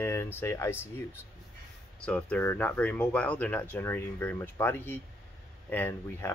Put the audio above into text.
In, say, ICUs. So if they're not very mobile, they're not generating very much body heat, and we have